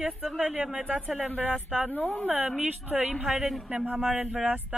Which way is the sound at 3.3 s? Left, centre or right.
Centre.